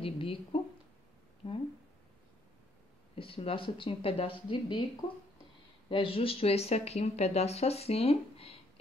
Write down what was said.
De bico, né? Esse laço tinha um pedaço de bico. E ajusto esse aqui um pedaço assim.